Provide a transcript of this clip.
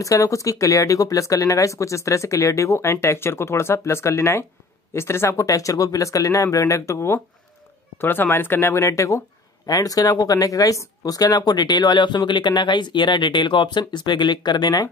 इसके अंदर कुछ की क्लियरिटी को प्लस कर लेना गाइस, कुछ इस तरह से क्लियरिटी को एंड टेक्सचर को थोड़ा सा प्लस कर लेना है। इस तरह से आपको टेक्सचर को प्लस कर लेना है, विग्नेट को थोड़ा सा माइनस करना है विग्नेट को। एंड उसके अंदर आपको करना है गाइस, उसके अंदर आपको डिटेल वाले ऑप्शन में क्लिक करना है गाइस। ये रहा डिटेल का ऑप्शन, इस पर क्लिक कर देना है।